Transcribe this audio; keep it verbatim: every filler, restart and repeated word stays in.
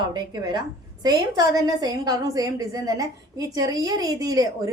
അവിടേക്ക് വരാം. സെയിം സാധനം, സെയിം കളറും സെയിം ഡിസൈൻ തന്നെ. ഈ ചെറിയ രീതിയിൽ ഒരു.